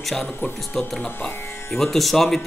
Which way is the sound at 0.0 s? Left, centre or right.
Centre.